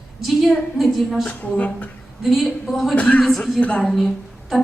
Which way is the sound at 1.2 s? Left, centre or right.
Left.